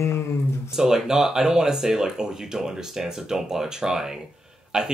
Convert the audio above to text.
So like, not, I don't want to say like, oh, you don't understand, so don't bother trying. I think.